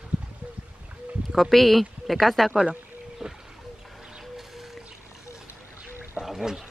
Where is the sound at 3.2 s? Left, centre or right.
Centre.